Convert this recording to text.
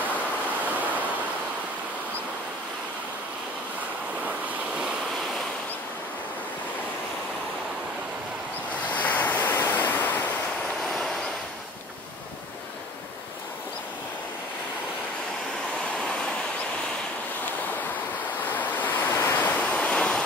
(no speech)